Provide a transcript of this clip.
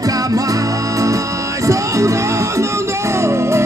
Mais. Oh, não, não, não.